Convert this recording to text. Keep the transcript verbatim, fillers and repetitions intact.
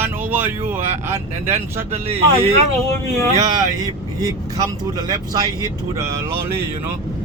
Run over you uh, and, and then suddenly Ah, he run over me, ah. Yeah, he he come to the left side, hit to the lorry, you know.